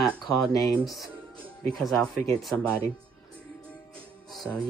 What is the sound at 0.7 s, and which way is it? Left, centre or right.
Speech, centre.